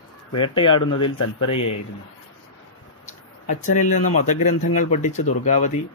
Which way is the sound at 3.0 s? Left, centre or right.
Left.